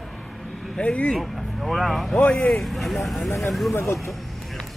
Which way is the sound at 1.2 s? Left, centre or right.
Centre.